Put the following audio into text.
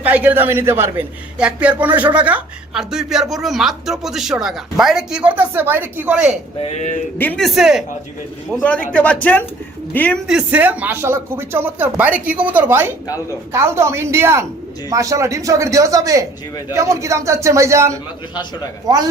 পাইকারি দামে নিতে পারবেন। এক পেয়ার 1500 টাকা আর দুই পেয়ার পড়বে মাত্র 2500 টাকা। বাইরে কি করতেছে? বাইরে কি করে? ডিম দিচ্ছে। বন্ধুরা দেখতে পাচ্ছেন ডিম দিচ্ছে, মাশাআল্লাহ খুবই চমৎকার। বাইরে কি কবুতর ভাই? কালদম। কালদম ইন্ডিয়ান। মাশাআল্লাহ, ডিম সহকারে দেওয়া যাবে? কেমন কি দাম চাচ্ছেন ভাইজান? মাত্র 700 টাকা।